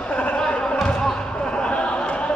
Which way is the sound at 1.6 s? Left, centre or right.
Left.